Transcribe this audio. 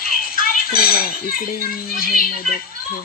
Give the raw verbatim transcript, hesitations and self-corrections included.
तर बघा, इकडे मी हे मोदक ठेवून.